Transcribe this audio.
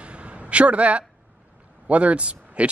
Short of that, whether it's